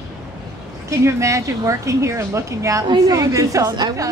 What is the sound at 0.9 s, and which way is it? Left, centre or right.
A woman's voice, right.